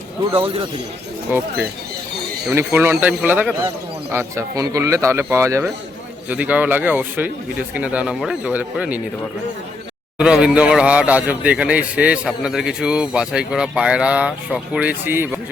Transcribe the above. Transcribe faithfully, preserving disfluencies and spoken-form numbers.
Two double zero three. ওকে, এমনি full on time খোলা থাকে তো? আচ্ছা, ফোন করলে তাহলে পাওয়া যাবে। যদি কারো লাগে, অবশ্যই ভিডিও স্ক্রিনে দেওয়া নম্বরে যোগাযোগ করে নিয়ে নিতে পারবেন। বন্ধুরা, বিন্দুনগর হাট আজ অব্দি এখানেই শেষ। আপনাদের কিছু বাছাই করা পায়রা শখ করেছি।